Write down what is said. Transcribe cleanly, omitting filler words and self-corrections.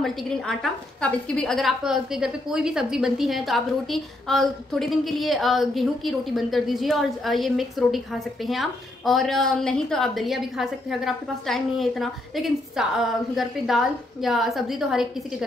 Multigrain आटा। तो आप इसकी भी, अगर आप के घर पे कोई भी सब्जी बनती है तो आप रोटी थोड़े दिन के लिए गेहूं की रोटी बंद कर दीजिए और ये मिक्स रोटी खा सकते हैं आप। और नहीं तो आप दलिया भी खा सकते हैं अगर आपके पास टाइम नहीं है इतना। लेकिन घर पे दाल या सब्जी तो हर एक किसी के घर।